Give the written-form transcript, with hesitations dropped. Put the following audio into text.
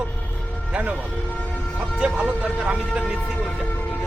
ফ্যানও ভালো। সবচেয়ে ভালো দরকার আমি যেটা নিচ্ছি ওইটা।